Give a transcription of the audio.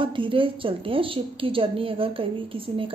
धीरे चलते हैं। शिप की जर्नी अगर कभी किसी ने।